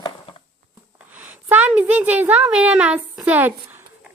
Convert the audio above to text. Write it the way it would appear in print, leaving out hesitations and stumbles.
Sen bize ceza veremezsin.